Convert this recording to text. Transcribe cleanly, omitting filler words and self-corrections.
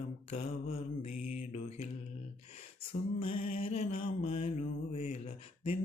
കവർന്നിടുകിൽ. സുന്ദരനാം മനുവേല.